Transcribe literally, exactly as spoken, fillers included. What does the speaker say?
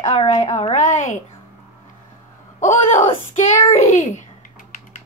Alright, alright. Oh, that was scary!